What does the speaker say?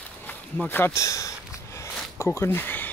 Mal grad gucken.